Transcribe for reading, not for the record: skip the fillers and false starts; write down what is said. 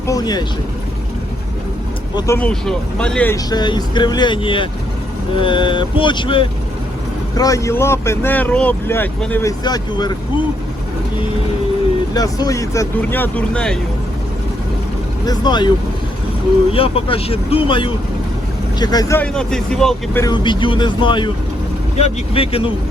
Полнейший. Потому що малейшее искривление почвы, крайні лапи не роблять, вони висять уверху, і для сої це дурня дурнею. Не знаю, я поки ще думаю, чи хазяїна цієї сівалки переубідю, не знаю. Я б їх викинув.